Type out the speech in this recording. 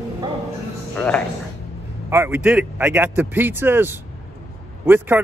All right. All right, we did it. I got the pizzas with card.